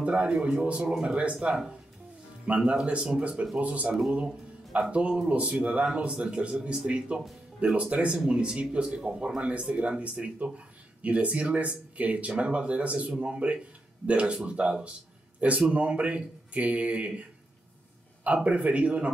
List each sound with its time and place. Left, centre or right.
0.0 s speech: right
4.9 s speech: right
18.2 s speech: right